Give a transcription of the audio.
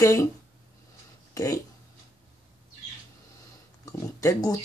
Ok. Como usted guste.